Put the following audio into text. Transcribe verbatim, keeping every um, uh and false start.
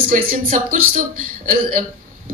Question सब कुछ तो।